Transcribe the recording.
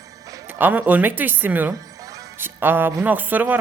Ama ölmek de istemiyorum. Aa, bunun aksesuarı var.